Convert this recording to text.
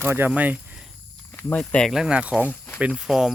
ก็จะไม่แตกลักษณะของเป็นฟอร์ม